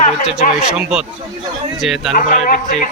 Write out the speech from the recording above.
ঐতিহ্যবাহী সম্পদ যে ধানগড়ার ভিতরে।